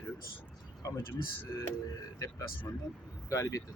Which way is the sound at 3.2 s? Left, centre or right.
Left.